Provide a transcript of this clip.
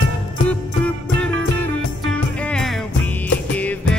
And we give them.